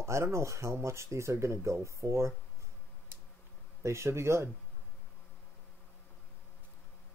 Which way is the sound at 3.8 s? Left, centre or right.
Right.